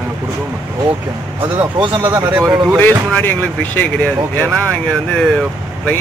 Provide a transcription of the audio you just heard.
நாங்கள் கொடுக்கவும் மாட்டோம். ஓகே, அதுதான் ஃப்ரோசனில் தான் நிறைய ஒரு 2 டேஸ் முன்னாடி எங்களுக்கு ஃபிஷ்ஷே கிடையாது. ஏன்னா இங்கே வந்து.